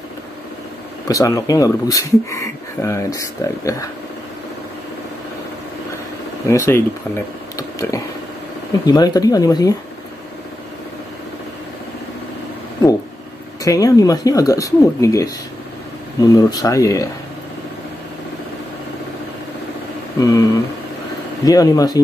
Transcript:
Pas unlocknya nggak berfungsi. Astaga. Ini saya hidupkan laptop tadi. Gimana tadi animasinya? Wow, kayaknya animasinya agak smooth nih guys, menurut saya ya. Jadi animasinya.